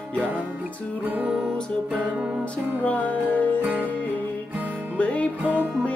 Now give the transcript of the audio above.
อยากจะรู้เธอเป็นเช่นไร ไม่พบไม่